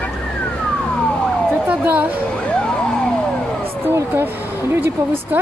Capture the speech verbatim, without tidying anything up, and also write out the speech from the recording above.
Это да. Столько. Люди повыскакивали.